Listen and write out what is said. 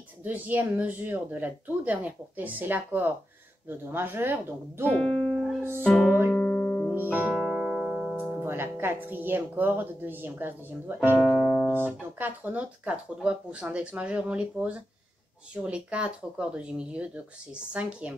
Deuxième mesure de la toute dernière portée, c'est l'accord de Do majeur, donc Do, Sol, Mi, voilà, quatrième corde, deuxième case, deuxième doigt et le Do ici. Donc quatre notes, quatre doigts, pouce, index majeur, on les pose sur les quatre cordes du milieu, donc c'est cinquième.